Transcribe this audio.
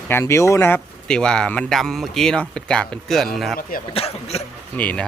งานบิ้วนะครับที่ว่ามันดำเมื่อกี้เนาะเป็นกากเป็นเกลื่อนนะครับ มาเทียบ นี่นะ